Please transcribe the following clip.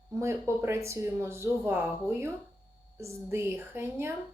Ми попрацюємо з увагою, з диханням.